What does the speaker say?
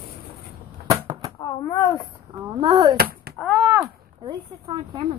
Almost. Almost. Ah! At least it's on camera.